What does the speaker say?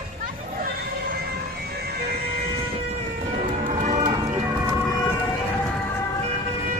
(no speech)